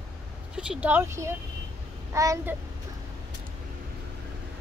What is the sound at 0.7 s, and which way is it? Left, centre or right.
Speech, centre.